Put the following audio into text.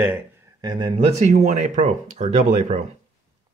And then let's see who won A Pro or Double A Pro.